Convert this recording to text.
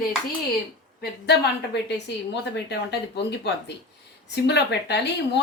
వేసి పెద్ద మంట పెట్టేసి మూత పెట్టామంటే అది పొంగిపోద్ది. సిమ్లో పెట్టాలి.